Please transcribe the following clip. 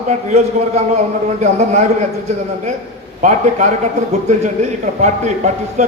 నియోజకవర్గంలో ఉన్నటువంటి అందరు నాయకులు హెచ్చరించేది ఏంటంటే పార్టీ కార్యకర్తలు గుర్తించండి. ఇక్కడ పార్టీ పటిష్ట.